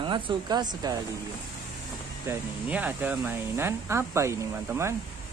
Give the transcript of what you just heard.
Sangat suka sekali. Dan ini ada mainan apa ini teman-teman?